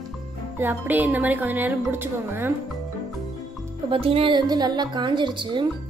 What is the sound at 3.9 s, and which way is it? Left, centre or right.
Speech, right.